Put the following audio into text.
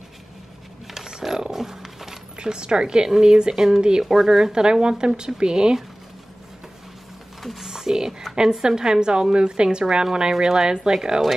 So just start getting these in the order that I want them to be. Let's see. And sometimes I'll move things around when I realize, like, oh wait,